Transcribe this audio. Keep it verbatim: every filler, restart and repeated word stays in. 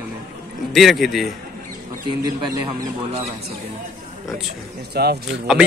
दी रखी थी। और तीन दिन पहले हमने बोला वैसे। अच्छा। साफ झूठ। अभी।